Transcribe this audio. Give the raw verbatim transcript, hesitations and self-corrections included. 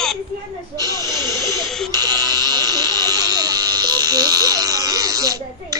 十 C M 的时候呢，你的一些 T 恤啊、长裙放在上面呢，都不会呢任何的这一。